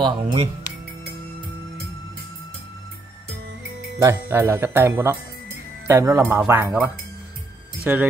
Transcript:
Còn nguyên. Đây là cái tem của nó. Tem nó là màu vàng các bác. Series.